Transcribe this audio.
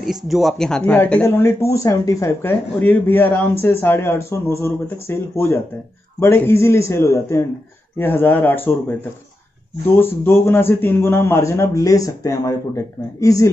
इस जो आपके हाथ में आर्टिकल है। ये आर्टिकल ओनली 275 का है और ये भी भैया आराम से 850-900 रुपए तक सेल हो जाता है, बड़े इजीली सेल हो जाते हैं ये 1800 रुपए तक। दो गुना से 3 गुना मार्जिन आप ले सकते हैं हमारे प्रोडक्ट में इजीली।